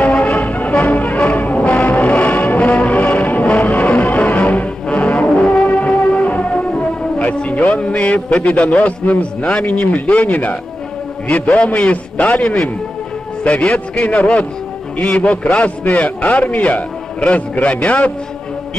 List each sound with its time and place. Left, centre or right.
0.3 s music: left
3.6 s brass instrument: left
7.2 s a sound: left
8.8 s a man's voice: left